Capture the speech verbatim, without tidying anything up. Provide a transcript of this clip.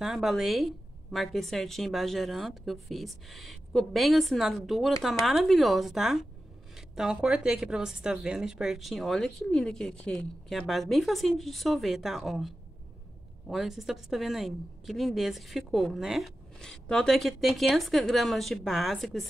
Tá? Abalei, marquei certinho base de aranto que eu fiz. Ficou bem glicinada, dura, tá maravilhosa, tá? Então, eu cortei aqui pra vocês tá vendo de pertinho. Olha que linda que, que, que é a base. Bem facinho de dissolver, tá? Ó. Olha o que vocês estão vendo aí. Que lindeza que ficou, né? Então, tem aqui, tem quinhentos gramas de base.